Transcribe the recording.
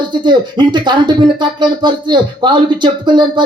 పరిస్థితి, ఇంటి current bill కట్టలేని పరిస్థితి, కాలుకి చెప్పుకోలేని పరిస్థితి.